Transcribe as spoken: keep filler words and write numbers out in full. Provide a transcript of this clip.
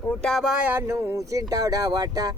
उठा बायानू चिंटावडा वाटा.